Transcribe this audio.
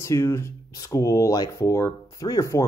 To school like for 3 or 4